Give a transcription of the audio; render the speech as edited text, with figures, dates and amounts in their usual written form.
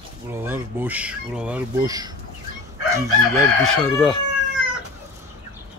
Buralar boş, buralar boş. Civcivler dışarıda.